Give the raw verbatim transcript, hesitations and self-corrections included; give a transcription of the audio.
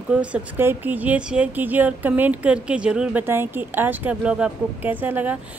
को सब्सक्राइब कीजिए, शेयर कीजिए और कमेंट करके ज़रूर बताएं कि आज का ब्लॉग आपको कैसा लगा।